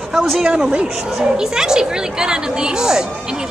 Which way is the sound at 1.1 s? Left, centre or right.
Centre.